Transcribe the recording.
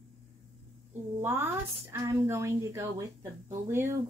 Lost, I'm going to go with the blue.